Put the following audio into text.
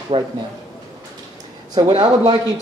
right now. So what I would like you